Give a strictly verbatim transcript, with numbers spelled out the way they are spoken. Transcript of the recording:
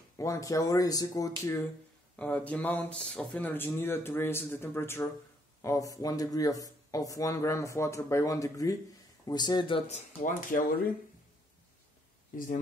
One calorie is equal to uh, the amount of energy needed to raise the temperature of one degree of, of one gram of water by one degree. We say that one calorie is the